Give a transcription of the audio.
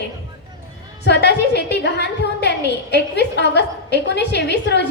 स्वतःची शेती गहाण ठेवून त्यांनी 21 ऑगस्ट 1920 रोजी.